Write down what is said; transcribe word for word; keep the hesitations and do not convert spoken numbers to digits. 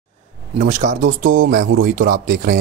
नमस्कार दोस्तों, मैं हूं रोहित और आप देख रहे हैं।